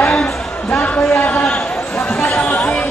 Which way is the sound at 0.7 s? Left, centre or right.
Left.